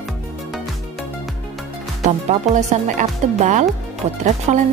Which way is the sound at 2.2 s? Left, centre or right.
Centre.